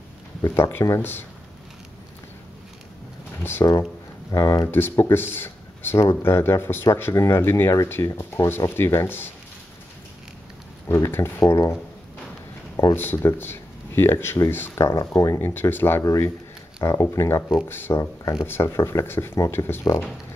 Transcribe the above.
with documents. And so this book is so therefore structured in a linearity, of course, of the events, where we can follow also that he actually is going into his library, opening up books, kind of self-reflexive motive as well.